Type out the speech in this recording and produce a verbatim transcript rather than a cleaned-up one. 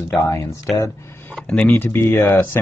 Die instead. And they need to be uh,